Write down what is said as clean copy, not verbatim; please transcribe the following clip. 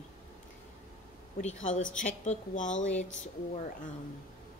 what do you call those, checkbook wallets or